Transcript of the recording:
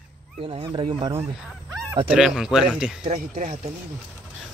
Una hembra y un varón, ve. Tres mancuernas tiene. Tres y tres ha tenido.